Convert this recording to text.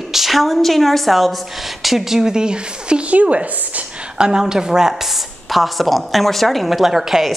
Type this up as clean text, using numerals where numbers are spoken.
Challenging ourselves to do the fewest amount of reps possible. And we're starting with letter K.